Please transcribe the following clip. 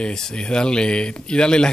Es darle las